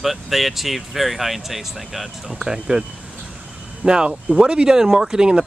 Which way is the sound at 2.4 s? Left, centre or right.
Centre.